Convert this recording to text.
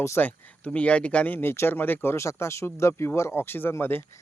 व्यवसाय तुम्ही या ठिकाणी नेचरमध्ये करू शकता, शुद्ध प्युअर ऑक्सिजनमध्ये.